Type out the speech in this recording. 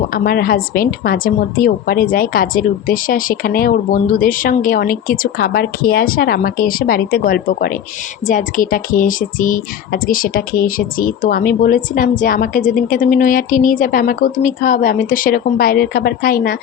আমার হাজব্যান্ড মাঝে মধ্যেই ওপারে যায় কাজের উদ্দেশ্যে, আর সেখানে ওর বন্ধুদের সঙ্গে অনেক কিছু খাবার খেয়ে আসে আর আমাকে এসে বাড়িতে গল্প করে যে আজকে এটা খেয়ে এসেছি, আজকে সেটা খেয়ে এসেছি। তো আমি বলেছিলাম যে আমাকে যেদিনকে তুমি নৈহাটি নিয়ে যাবে আমাকেও তুমি খাওয়াবে, আমি তো সেরকম বাইরের খাবার খাই না।